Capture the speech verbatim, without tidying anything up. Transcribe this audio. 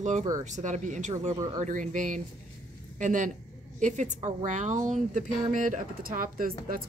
Lobar, so that'd be interlobar artery and vein. And then if it's around the pyramid up at the top, those that's